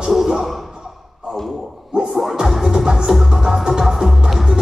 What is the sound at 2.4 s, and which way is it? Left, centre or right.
Music, centre.